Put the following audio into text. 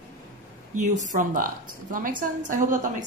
you from that. If that makes sense. I hope that that makes